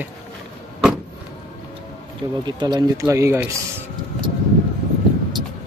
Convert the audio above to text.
Coba kita lanjut lagi guys.